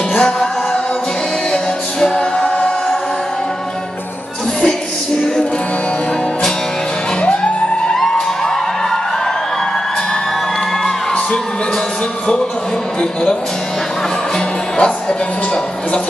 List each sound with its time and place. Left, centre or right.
0.1 s music: centre
1.5 s music: centre
7.2 s music: left
7.9 s music: centre
14.8 s music: left